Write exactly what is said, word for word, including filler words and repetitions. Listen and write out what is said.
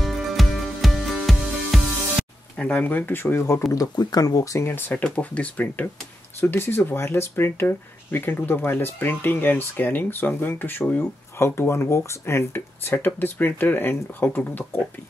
And I'm going to show you how to do the quick unboxing and setup of this printer. So this is a wireless printer. We can do the wireless printing and scanning. So I'm going to show you how to unbox and set up this printer and how to do the copy.